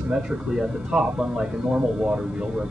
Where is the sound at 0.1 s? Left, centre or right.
Centre.